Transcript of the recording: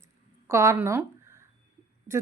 Corn.